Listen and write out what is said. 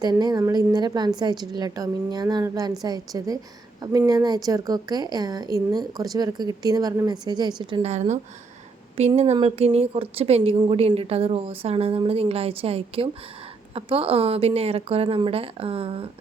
തന്നെ നമ്മൾ ഇന്നലെ പ്ലാന്റ്സ് അയച്ചിട്ടില്ല കേട്ടോ, മിനിഞ്ഞാന്നാണ് പ്ലാന്റ്സ് അയച്ചത്. അപ്പം മിനിഞ്ഞാന്ന് അയച്ചവർക്കൊക്കെ ഇന്ന് കുറച്ച് പേർക്ക് കിട്ടിയെന്ന് പറഞ്ഞ് മെസ്സേജ് അയച്ചിട്ടുണ്ടായിരുന്നു. പിന്നെ നമ്മൾക്കിനി കുറച്ച് പെൻഡിങ്ങും കൂടി ഉണ്ട് കേട്ടോ. അത് റോസാണ്, നമ്മൾ തിങ്കളാഴ്ച അയക്കും. അപ്പോൾ പിന്നെ ഏറെക്കുറെ നമ്മുടെ.